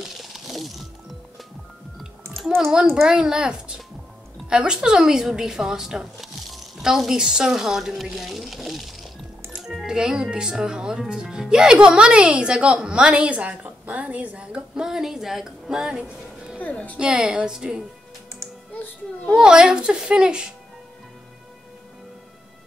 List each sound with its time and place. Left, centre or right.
0.2 s music: centre
2.9 s speech: centre
16.5 s speech: left
16.9 s speech: centre
18.7 s a child's voice: left
19.3 s speech: centre